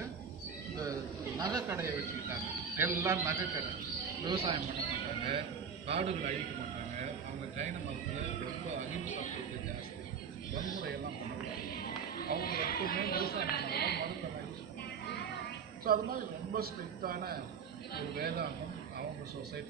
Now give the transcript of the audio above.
இந்த நகை கடையை வச்சுக்கிட்டாங்க. எல்லாம் நகைக்கடை. விவசாயம் பண்ண மாட்டாங்க, காடுகளை அழிக்க மாட்டாங்க. அவங்க ஜைன மதத்தில் ரொம்ப அகிம்சா கொள்கை ஜாஸ்தி, வன்முறையெல்லாம் பண்ணக்கூடாது. அவங்க எப்பவுமே விவசாயம் பண்ணாங்க, மருந்தெல்லாம் யூஸ் பண்ணுவாங்க. ஸோ அது மாதிரி ரொம்ப ஸ்ட்ரிக்டான ஒரு வேதாந்தம் அவங்க சொசைட்டி.